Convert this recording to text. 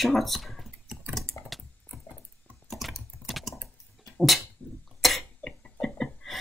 Shots.